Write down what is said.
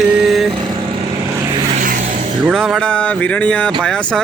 Lunawada, Viraniya, Bhayasar.